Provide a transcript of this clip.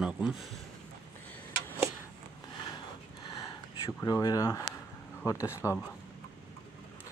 Acum. Și cureaua era foarte slabă.